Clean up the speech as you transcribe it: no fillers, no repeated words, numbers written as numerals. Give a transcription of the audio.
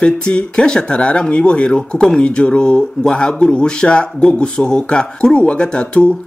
Feti kenshi atarara mw'ibohero kuko mw'ijoro ngo ahabwe uruhusha rwo gusohoka. Kuri uwu wa gatatu.